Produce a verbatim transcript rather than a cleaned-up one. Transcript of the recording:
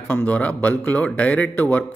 Platform ద్వారా బల్క్లో direct work.